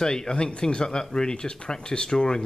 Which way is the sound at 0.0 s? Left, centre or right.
Centre.